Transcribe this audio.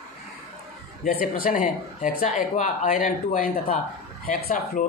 जैसे प्रश्न है, hexa aqua iron 2 ion तथा हेक्सा।